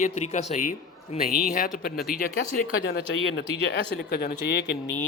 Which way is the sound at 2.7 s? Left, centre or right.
Left.